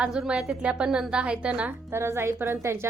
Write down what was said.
अजून माझ्या तिथल्या पण नंदा आहेत ना, तर जाईपर्यंत त्यांच्या.